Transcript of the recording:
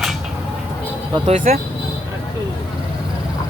কত হয়েছে?